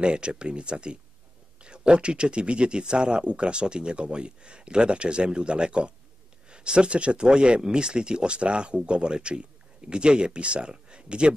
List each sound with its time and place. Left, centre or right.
0.0 s speech: right